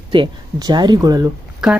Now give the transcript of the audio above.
ಜಾರಿಗೊಳ್ಳಲು.